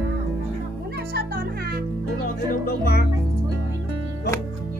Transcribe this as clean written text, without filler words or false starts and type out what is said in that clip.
Đông đông mà. Không.